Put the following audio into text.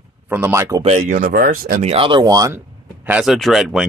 from the Michael Bay universe, and the other one has a Dreadwing